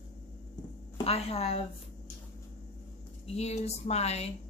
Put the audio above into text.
I have used my